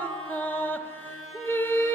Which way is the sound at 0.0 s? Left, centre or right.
Centre.